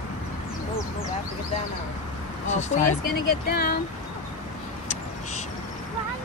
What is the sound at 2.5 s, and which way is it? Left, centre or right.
Speech, left.